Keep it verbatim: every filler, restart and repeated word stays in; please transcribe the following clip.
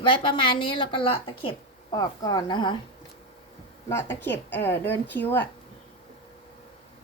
ไว้ประมาณนี้แล้วก็เลาะตะเข็บออกก่อนนะคะ เลาะตะเข็บเอ่อเดินคิ้วอะ